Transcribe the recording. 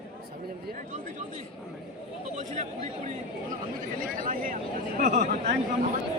সামনে।